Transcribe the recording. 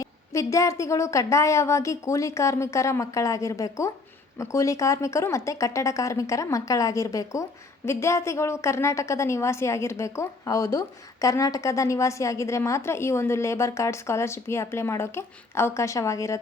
ವಿದ್ಯಾರ್ಥಿಗಳು ಕಡ್ಡಾಯವಾಗಿ ಕೂಲಿ ಕಾರ್ಮಿಕರ ಮಕ್ಕಳಾಗಿರಬೇಕು. ಕೂಲಿ ಕಾರ್ಮಿಕರು ಮತ್ತು ಕಟ್ಟಡ ಕಾರ್ಮಿಕರ ಮಕ್ಕಳಾಗಿರಬೇಕು. ವಿದ್ಯಾರ್ಥಿಗಳು ಕರ್ನಾಟಕದ ನಿವಾಸಿಯಾಗಿರಬೇಕು. ಹೌದು, ಕರ್ನಾಟಕದ ನಿವಾಸಿಯಾಗಿದ್ದರೆ ಮಾತ್ರ ಈ ಒಂದು ಲೇಬರ್ ಕಾರ್ಡ್ ಸ್ಕಾಲರ್ಶಿಪ್ಗೆ ಅಪ್ಲೈ ಮಾಡೋಕ್ಕೆ ಅವಕಾಶವಾಗಿರುತ್ತೆ.